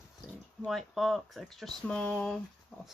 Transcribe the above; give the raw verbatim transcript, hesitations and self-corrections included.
See, white box, extra small.